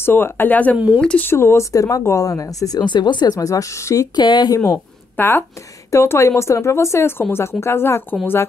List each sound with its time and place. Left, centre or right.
0.0 s speech: left
0.7 s speech: centre
1.2 s speech: left
1.7 s speech: left
3.3 s speech: left
4.1 s speech: left
5.1 s speech: left